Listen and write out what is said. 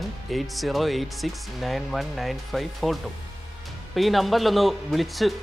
8086919542. അപ്പോൾ ഈ നമ്പറിലൊന്ന് വിളിച്ച്.